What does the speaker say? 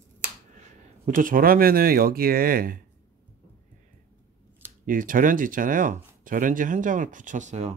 그렇죠. 저라면은 여기에 이 절연지 있잖아요. 절연지 한 장을 붙였어요.